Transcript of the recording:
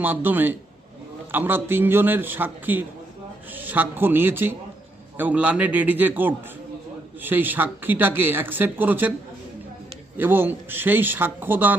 মাধ্যমে আমরা তিনজনের সাক্ষ্য নিয়েছি এবং learned ADJ court সেই সাক্ষীটাকে অ্যাকসেপ্ট করেছেন এবং সেই সাক্ষ্যদান।